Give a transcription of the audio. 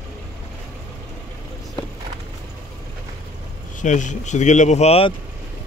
شو تقول أبو فهد؟